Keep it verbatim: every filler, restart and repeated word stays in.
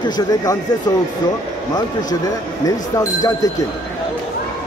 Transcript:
Köşede Gamze Soğuksu, mavi köşede Melis Nazlıcan Tekin.